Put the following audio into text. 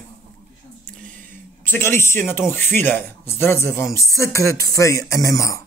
Czekaliście na tą chwilę. Zdradzę wam sekret Fame MMA.